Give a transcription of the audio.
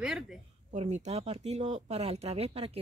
Verde. Por mitad partirlo para al través para que.